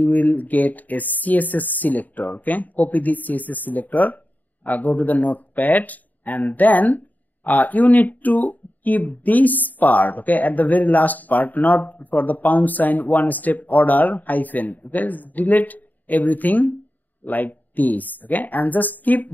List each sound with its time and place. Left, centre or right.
0.0 s speech: left